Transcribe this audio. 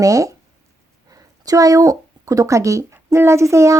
네. 좋아요, 구독하기 눌러주세요.